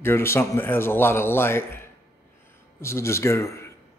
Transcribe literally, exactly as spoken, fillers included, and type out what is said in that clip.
Go to something that has a lot of light. Let's just go.